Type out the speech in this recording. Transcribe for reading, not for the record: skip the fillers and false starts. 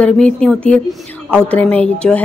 गर्मी इतनी होती है और उतने में जो है।